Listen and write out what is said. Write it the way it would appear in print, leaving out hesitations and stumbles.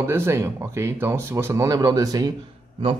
O desenho, ok? Então, se você não lembrar o desenho, não.